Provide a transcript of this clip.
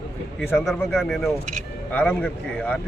ఈ సందర్భంగా నేను ఆర్ఎం గారికి, ఆర్టీ.